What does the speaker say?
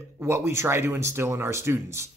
What we try to instill in our students.